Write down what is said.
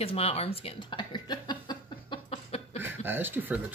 Because my arm's getting tired. I asked you for the